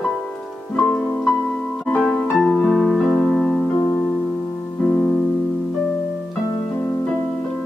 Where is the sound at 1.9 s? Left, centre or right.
Centre.